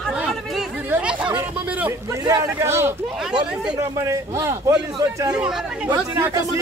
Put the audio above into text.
మీరే అడిగారు పోలీసులు రమ్మని, పోలీసు వచ్చారు. వచ్చినాక.